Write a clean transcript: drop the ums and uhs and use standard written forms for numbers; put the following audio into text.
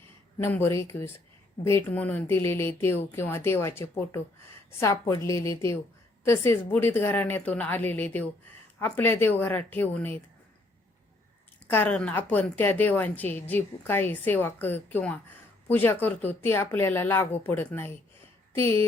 Number 21. भेट म्हणून दिलेले देव किंवा देवाचे फोटो, सापडलेले देव तसेच बुडीत घराण्यातून आलेले देव आपल्या देवघरात ठेवू नयेत, कारण आपण त्या देवांची जी काही सेवा किंवा पूजा करतो ती आपल्याला लागू पडत नाही. ती.